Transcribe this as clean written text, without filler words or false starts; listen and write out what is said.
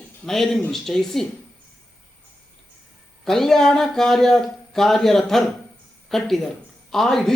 ನಯದಿಂ ನಿಶ್ಚಯಿಸಿ ಕಲ್ಯಾಣ ಕಾರ್ಯರಥರ್ ಕಟ್ಟಿದರು. ಆ.